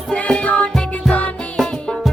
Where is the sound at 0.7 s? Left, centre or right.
Centre.